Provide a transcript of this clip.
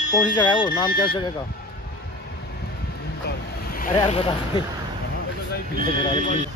कौन सी जगह है वो, नाम क्या है उस जगह का? अरे यार बता दे।